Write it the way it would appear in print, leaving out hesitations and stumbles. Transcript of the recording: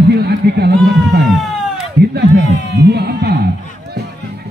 Hasil Andika lakukan spike. Indah 2-4.